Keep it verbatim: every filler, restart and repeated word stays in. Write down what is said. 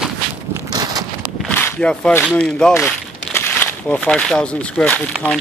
You have five million dollars for a five thousand square foot condo.